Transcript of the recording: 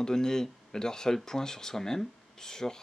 Donné, de refaire le point sur soi-même, sur